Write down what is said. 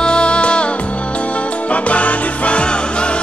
Papa ni fama.